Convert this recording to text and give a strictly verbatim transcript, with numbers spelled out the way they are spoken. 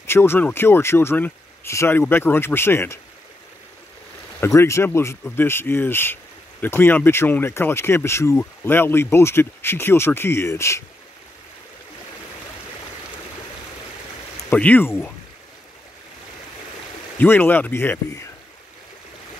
Children or kill her children, society will back her one hundred percent. A great example of this is the Cleon bitch on that college campus who loudly boasted she kills her kids. But you, you ain't allowed to be happy.